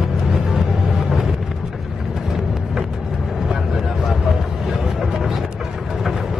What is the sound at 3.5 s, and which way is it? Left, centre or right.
Vehicle, centre.